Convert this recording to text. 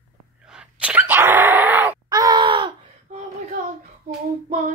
Ah! Oh my god. Oh my.